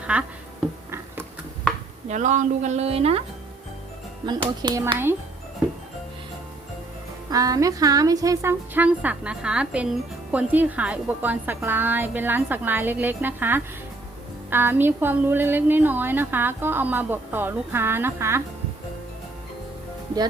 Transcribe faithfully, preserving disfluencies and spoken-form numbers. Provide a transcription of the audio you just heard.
คะ เดี๋ยวลองดูกันเลยนะ มันโอเคไหม แม่ค้าไม่ใช่ช่างสักนะคะ เป็นคนที่ขายอุปกรณ์สักลาย เป็นร้านสักลายเล็กๆนะคะ มีความรู้เล็กๆน้อยๆนะคะ ก็เอามาบอกต่อลูกค้านะคะ เดี๋ยว